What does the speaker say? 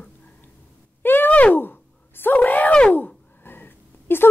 Eu! Sou eu! Estou